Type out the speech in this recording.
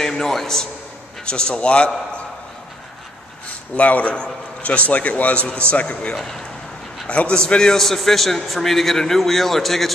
Noise, just a lot louder, just like it was with the second wheel. I hope this video is sufficient for me to get a new wheel or take it to